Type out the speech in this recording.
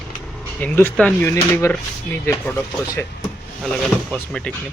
હિન્દુસ્તાન યુનિલિવરની જે પ્રોડક્ટો છે અલગ અલગ કોસ્મેટિકની.